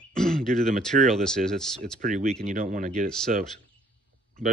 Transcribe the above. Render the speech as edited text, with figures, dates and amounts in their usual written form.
Due to the material this is, it's pretty weak and you don't want to get it soaked. But